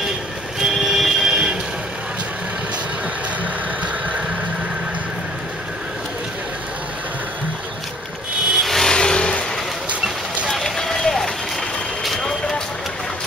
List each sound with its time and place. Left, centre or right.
0.6 s music: centre
8.5 s vehicle: centre
8.9 s vehicle: centre
10.5 s run: centre
12.3 s vehicle: centre